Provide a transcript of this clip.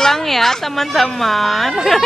Pulang ya teman-teman.